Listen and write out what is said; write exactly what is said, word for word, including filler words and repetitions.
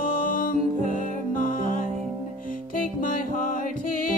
Longer mine. Take my heart.